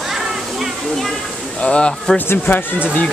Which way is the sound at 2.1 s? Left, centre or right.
Left.